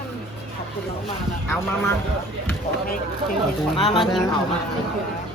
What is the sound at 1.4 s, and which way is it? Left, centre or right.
Speech, centre.